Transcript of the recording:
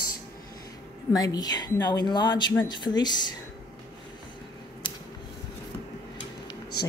Maybe no enlargement for this. So